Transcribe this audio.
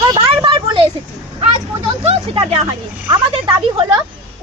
বারবার বলে এসেছি, আজ পর্যন্ত সেটা দেওয়া হয়নি। আমাদের দাবি হলো।